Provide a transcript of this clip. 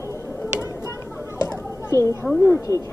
请投入纸。